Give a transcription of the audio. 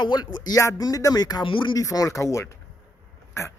I ye a dundi daamiŋ, i ka a murundi i faŋolu kaŋ wo le to.